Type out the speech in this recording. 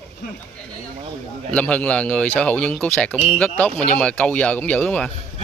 Lâm Hưng là người sở hữu những cú sạc cũng rất tốt mà, nhưng mà câu giờ cũng dữ mà.